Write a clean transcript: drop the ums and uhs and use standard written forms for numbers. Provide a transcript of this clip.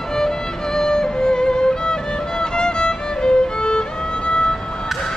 (no speech)